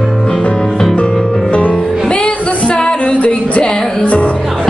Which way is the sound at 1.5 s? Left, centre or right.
Left.